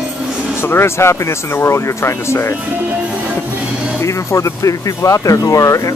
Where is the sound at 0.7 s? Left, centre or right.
Left.